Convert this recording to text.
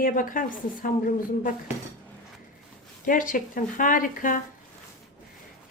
Bakar mısınız hamurumuzun, bakın. Gerçekten harika.